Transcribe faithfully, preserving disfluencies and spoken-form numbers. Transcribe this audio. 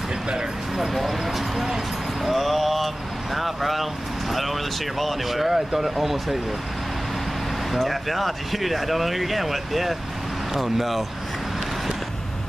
Get better. Um, nah, bro, I don't, I don't really see your ball anywhere. Sure, I thought it almost hit you. No? Yeah, nah, dude, I don't know who you're getting with, yeah. Oh, no.